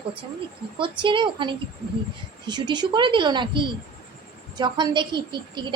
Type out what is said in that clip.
করছে। আমি বলি, কী করছে রে, ওখানে কি হিসু টিসু করে দিল নাকি? যখন দেখি টিকটিকিটা।